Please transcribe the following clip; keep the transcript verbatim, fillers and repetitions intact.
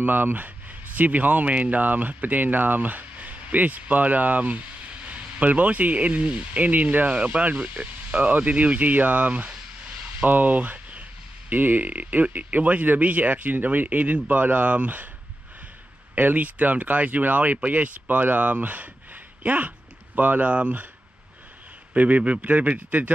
Um, C V home and um, but then um, this, but um, but mostly in ending uh, about uh, the news, the um, oh, it, it, it wasn't a major accident, I mean, it, but um, at least um, the guy's doing alright. But yes, but um, yeah, but um, but, but, but, but, but.